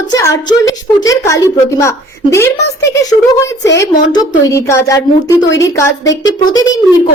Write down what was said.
হচ্ছে 48 ফুটের কালী প্রতিমা। 1.5 মাস থেকে শুরু হয়েছে মণ্ডপ তৈরির কাজ, আর মূর্তি তৈরির কাজ দেখতে প্রতিদিন ভিড়।